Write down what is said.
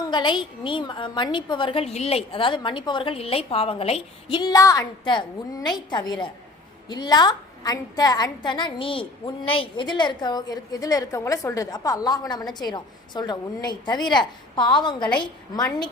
பாவங்களை நீ மன்னிப்பவர்கள் இல்லை, அதாவது மன்னிப்பவர்கள் இல்லை பாவங்களை, இல்லா அன்த உன்னை தவிர. இல்லா அன்த, அன்தனா நீ, உன்னை, எதில் இருக்கவங்கள சொல்றது. அப்போ அல்லாஹ்வை நம்ம என்ன செய்கிறோம், சொல்றோம், உன்னை தவிர பாவங்களை மன்னி.